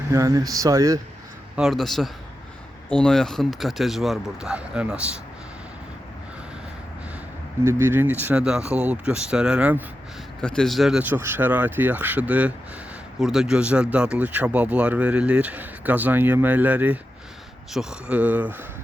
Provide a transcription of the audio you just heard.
Yəni sayı hardasa 10-a yaxın kotej var burada ən az. İndi birinin içinə daxil olub göstərərəm. Kotejlər də çox şəraiti yaxşıdır. Burada gözəl dadlı kabablar verilir, qazan yeməkləri çox.